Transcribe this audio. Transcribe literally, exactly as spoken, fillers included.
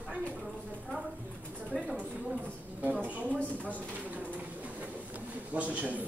Питання про розгляд справи в закритому судовому засіданні. Будь ласка, оголосіть ваше клопотання. Ваша честь.